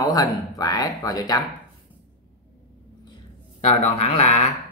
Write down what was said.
Mẫu hình vẽ và dấu chấm. Rồi đoạn thẳng là.